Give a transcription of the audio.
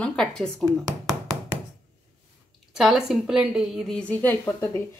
మనం కట్ చేసుకుందాం. చాలా సింపుల్ అండి, ఇది ఈజీగా అయిపోతుంది.